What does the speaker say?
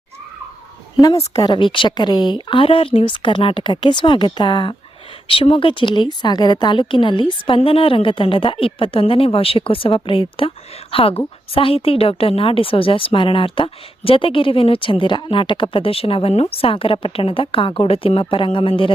ನಮಸ್ಕಾರ ವೀಕ್ಷಕರೇ, RR news ಕರ್ನಾಟಕಕ್ಕೆ ಸ್ವಾಗತ. ಶಿವಮೊಗ್ಗ ಜಿಲ್ಲೆ ಸಾಗರ ತಾಲೂಕಿನಲ್ಲಿ ಸ್ಪಂದನ ರಂಗತಂಡದ 21ನೇ ವಾರ್ಷಿಕೋತ್ಸವ ಪ್ರಯುಕ್ತ ಹಾಗೂ ಸಾಹಿತಿ ಡಾಕ್ಟರ್ ನಾ ಡಿಸೋಜ ಸ್ಮರಣಾರ್ಥ ಜತೆಗಿರುವೆನು ಚಂದಿರ ನಾಟಕ ಪ್ರದರ್ಶನವನ್ನು ಸಾಗರ ಪಟ್ಟಣದ ಕಾಗೋಡು ತಿಮ್ಮಪ್ಪ ರಂಗಮಂದಿರ.